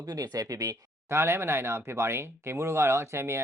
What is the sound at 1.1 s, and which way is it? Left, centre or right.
Speech, right.